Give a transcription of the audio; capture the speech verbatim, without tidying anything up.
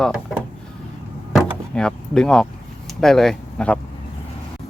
นี่ครับดึงออก ได้เลยนะครับ